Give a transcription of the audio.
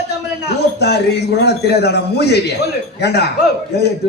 தமிழ்னா? மூத்தாரு இது கூட தெரியாதாடா மூதேவி. சொல்லு. ஏண்டா? ஓ. 7 8.